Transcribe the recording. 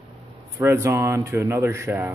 Threads on to another shaft.